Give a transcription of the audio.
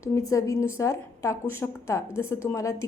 तुम्ही चवीनुसार टाकू शकता, जसं तुम्हाला.